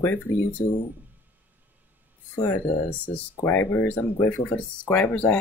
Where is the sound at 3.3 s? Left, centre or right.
Left.